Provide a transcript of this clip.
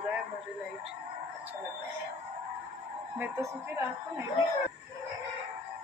रहा है, भरी लाइट अच्छा लग रहा है। मैं तो सोची रात को नहीं।